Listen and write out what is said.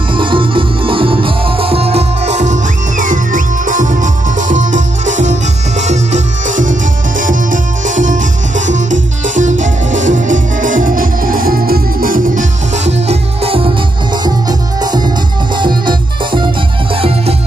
(no speech)